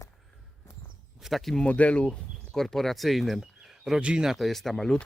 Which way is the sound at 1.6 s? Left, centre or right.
Left.